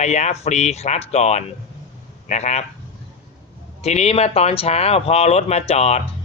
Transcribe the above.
ระยะฟรีคลัตช์ก่อน นะครับ ทีนี้เมื่อตอนเช้าพอรถมาจอด